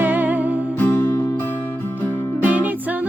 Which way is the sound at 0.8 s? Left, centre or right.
Left.